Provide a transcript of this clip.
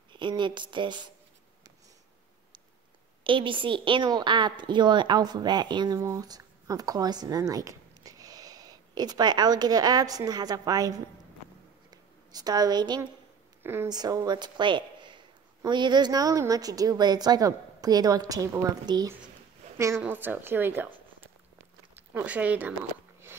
And it's this ABC Animal app, Your Alphabet Animals, of course, and then like, it's by AlligatorApps and it has a 5-star rating. And so let's play it. Well, yeah, there's not really much to do, but it's like a periodic table of the animals, so here we go. I'll show you them all.